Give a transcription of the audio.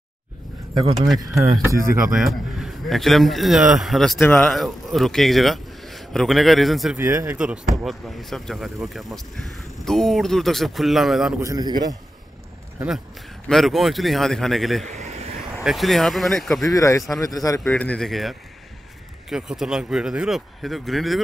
देखो तुम्हें एक चीज़ दिखाते हैं यार। एक्चुअली हम रास्ते में रुके एक जगह। रुकने का रीज़न सिर्फ ये है, एक तो रास्ता बहुत भाई सब जगह देखो क्या मस्त, दूर दूर तक सब खुला मैदान, कुछ नहीं दिख रहा है ना। मैं रुका हूँ एक्चुअली यहाँ दिखाने के लिए। एक्चुअली यहाँ पे मैंने कभी भी राजस्थान में इतने सारे पेड़ नहीं देखे यार, क्या खतरनाक पेड़ है, देख रहे हो आप, ये तो ग्रीन देख।